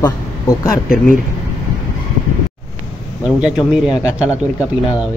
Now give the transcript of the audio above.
O cárter, miren. Bueno, muchachos, miren, acá está la tuerca pinada, ¿ve?